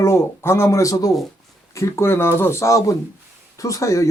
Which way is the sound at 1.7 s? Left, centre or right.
Left.